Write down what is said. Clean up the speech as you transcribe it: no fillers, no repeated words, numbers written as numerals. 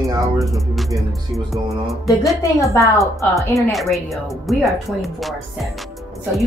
Hours when people can see what's going on? The good thing about internet radio, we are 24/7. So you